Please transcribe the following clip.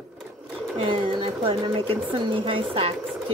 And I plan on making some knee-high socks too.